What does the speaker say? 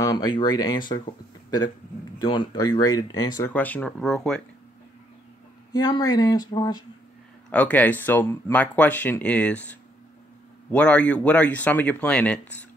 Are you ready to answer? Are you ready to answer the question real quick? Yeah, I'm ready to answer the question. Okay, so my question is, what are some of your planets?